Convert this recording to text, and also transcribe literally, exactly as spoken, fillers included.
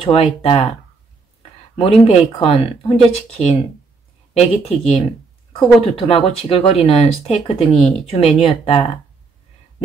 좋아했다. 모닝 베이컨, 훈제치킨, 메기튀김, 크고 두툼하고 지글거리는 스테이크 등이 주 메뉴였다.